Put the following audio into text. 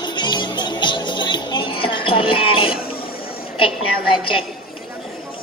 Informatic. Technologic.